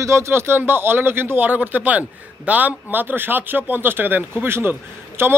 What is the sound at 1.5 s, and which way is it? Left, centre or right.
Speech, right.